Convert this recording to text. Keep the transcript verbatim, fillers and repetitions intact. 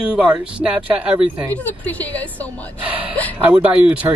Our Snapchat, everything. We just appreciate you guys so much. I would buy you a turkey.